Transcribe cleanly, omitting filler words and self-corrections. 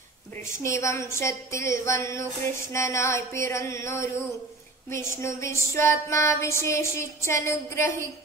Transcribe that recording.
വൃഷ്ണിവംശത്തിൽ വന്നു കൃഷ്ണനായി പിറന്നൊരു വിഷ്ണു വിശ്വാത്മാ വിശേഷിച്ചനുഗ്രഹിക്കും.